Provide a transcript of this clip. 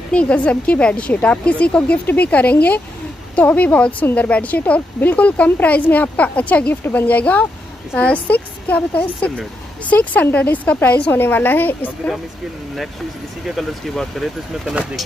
इतनी गजब की बेडशीट, आप किसी को गिफ्ट भी करेंगे तो भी बहुत सुंदर बेडशीट और बिल्कुल कम प्राइस में आपका अच्छा गिफ्ट बन जाएगा। सिक्स क्या बताएं, 600 इसका प्राइस होने वाला है। इसका हम इसके नेक्स्ट इसी के कलर्स की बात करें तो इसमें कलर देखिए।